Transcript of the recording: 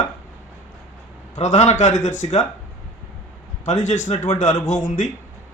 ప్రధాన కార్యదర్శిగా పనిచేసినటువంటి అనుభవం ఉంది.